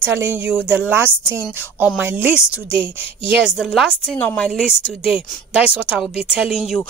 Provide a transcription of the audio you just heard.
Telling you the last thing on my list today. Yes, the last thing on my list today. That's what I will be telling you.